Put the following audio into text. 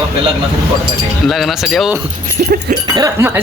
लग्नासाठी, पोटासाठी. लग्नासाठी. हो.